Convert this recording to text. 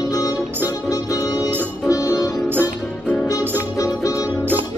(no speech)